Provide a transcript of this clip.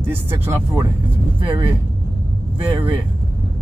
This section of road is very, very